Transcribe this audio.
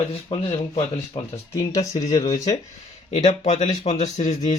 3550 এবং 4550, তিনটা সিরিজে রয়েছে। এটা 4550 সিরিজ দিয়ে।